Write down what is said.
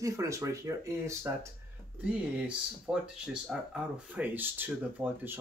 Difference right here is that these voltages are out of phase to the voltage.